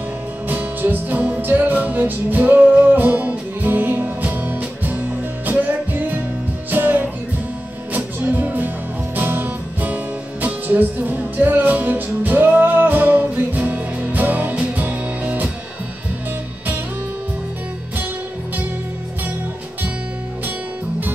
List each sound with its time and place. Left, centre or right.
0.5 s music: right